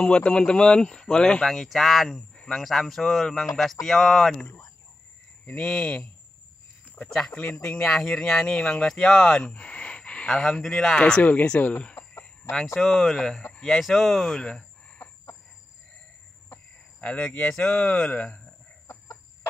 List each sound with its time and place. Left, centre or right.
0.0 s speech: centre
5.4 s speech: left
5.7 s speech: centre
7.1 s speech: centre
10.2 s speech: centre
11.0 s speech: centre
12.7 s speech: centre
13.5 s a sound: centre
13.7 s speech: centre
17.0 s speech: left
17.5 s speech: centre
17.7 s speech: left